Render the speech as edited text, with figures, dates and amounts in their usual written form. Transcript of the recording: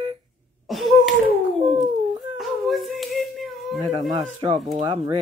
Oh, I wasn't hitting it hard I got my straw, boy. I'm ready.